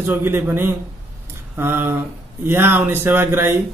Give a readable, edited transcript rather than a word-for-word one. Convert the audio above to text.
चौकीले पनि यहाँ आउने सेवाग्राही।